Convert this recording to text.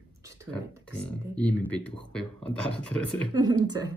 Чөтгөр байдаг гэсэн тийм. Ийм юм байдаг байхгүй юу? Одоо харуулаарай. За.